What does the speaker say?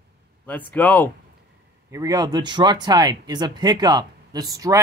Let's go. Here we go. The truck type is a pickup. The stretch.